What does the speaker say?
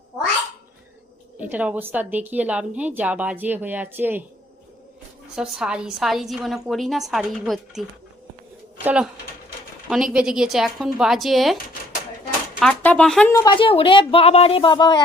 এটার অবস্থা দেখিয়ে লাভ নেই, যা বাজে হয়ে আছে। সব শাড়ি, শাড়ি জীবনে পরি না, শাড়ি ভর্তি। চলো, অনেক বেজে গিয়েছে, এখন বাজে 8:52 বাজে। ওরে বাবা রে বাবা।